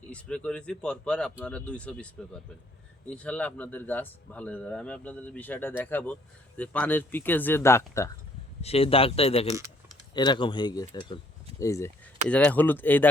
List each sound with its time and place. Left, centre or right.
0.1 s speech: centre
8.6 s speech: left
9.5 s speech: centre
10.2 s speech: centre